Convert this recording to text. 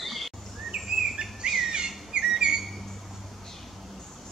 (no speech)